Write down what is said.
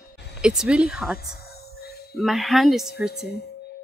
It's really hot. My hand is hurting.